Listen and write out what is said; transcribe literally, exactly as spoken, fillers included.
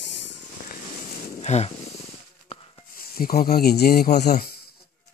哈？你看较认真，你看啥？